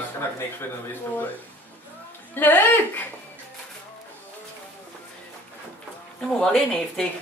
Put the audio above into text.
Kan ik niks vinden, dan is het vlees. Leuk! Dan moeten we alleen even tegen.